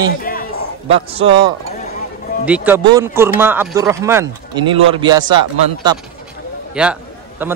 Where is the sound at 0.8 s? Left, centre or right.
Centre.